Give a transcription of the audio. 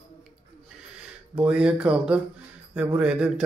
Boyaya kaldı. Ve buraya da bir